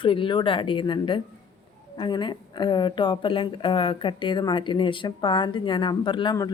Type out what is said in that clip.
ഫ്രില്ലൂടെ add ചെയ്യുന്നുണ്ട്. അങ്ങനെ ടോപ്പെല്ലാം cut ചെയ്ത് മാറ്റിയതിന് ശേഷം പാൻറ് ഞാൻ അംബർല മോഡൽ.